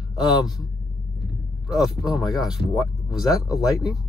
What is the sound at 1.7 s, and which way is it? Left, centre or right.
Speech, centre.